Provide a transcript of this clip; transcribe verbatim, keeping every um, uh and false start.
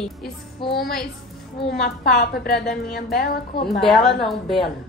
Esfuma, esfuma a pálpebra da minha bela cobaia. Bela não, belo.